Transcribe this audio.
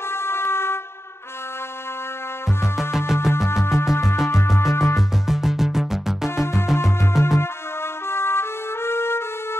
(no speech)